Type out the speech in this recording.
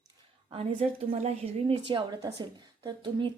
आणि जर तुम्हाला हिरवी मिरची आवडत असेल तर तुम्ही